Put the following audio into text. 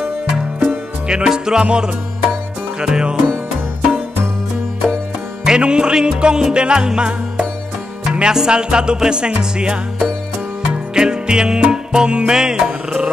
que nuestro amor creó. En un rincón del alma me asalta tu presencia, que el tiempo me